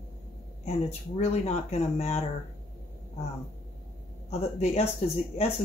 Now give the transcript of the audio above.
And it's really not going to matter. The S